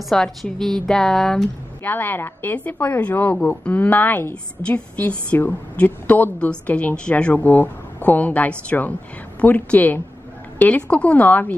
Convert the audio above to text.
Sorte, vida! Galera, esse foi o jogo mais difícil de todos que a gente já jogou com o Dice Throne. Por quê? Ele ficou com 9.